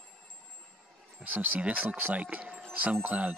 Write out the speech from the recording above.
So see, this looks like some clouds.